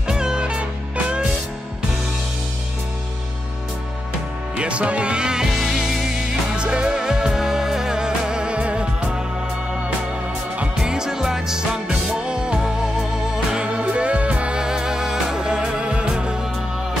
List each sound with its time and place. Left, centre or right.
0.1 s music: centre
4.6 s music: right
5.7 s music: centre
6.1 s music: right
10.8 s music: centre
13.6 s music: right
14.6 s music: centre